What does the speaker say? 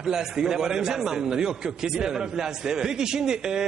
Yok, öğreneceğim ben bunları. Yok yok, kesin öğreneceğim. Blefaroplasti, evet. Peki şimdi.